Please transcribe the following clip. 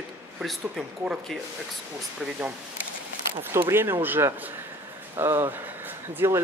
Приступим, короткий экскурс проведем. В то время уже делали.